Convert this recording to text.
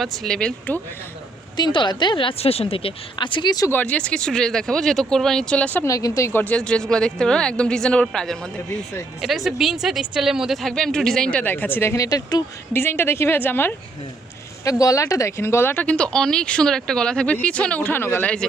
Level 2, তিনতলাতে রাজ fashion থেকে। আজকে কিছু গর্জিয়াস কিছু ড্রেস দেখাবো, যেহেতু কোরবানি চলে আসছে, আপনারা কিন্তু এই গর্জিয়াস ড্রেসগুলো দেখতে পারবেন একদম রিজনেবল প্রাইসের মধ্যে। এটা হচ্ছে বিন সাইড স্টাইলের মধ্যে থাকবে। আমি একটু ডিজাইনটা দেখাচ্ছি, দেখেন এটা একটু ডিজাইনটা দেখি ভাই জামার। এটা গলাটা দেখেন, গলাটা কিন্তু অনেক সুন্দর একটা গলা থাকবে, পিছনে উঠানো গলা। এই যে।